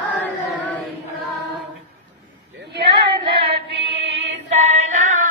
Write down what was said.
Ya Nabi.